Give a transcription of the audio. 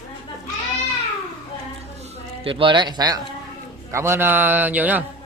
Tuyệt vời đấy, Sáng ạ. Cảm ơn nhiều nhá.